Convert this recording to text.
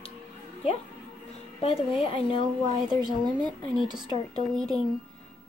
Yeah. By the way, I know why there's a limit. I need to start deleting.